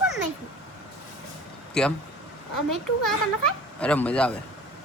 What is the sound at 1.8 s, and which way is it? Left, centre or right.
Speech, centre.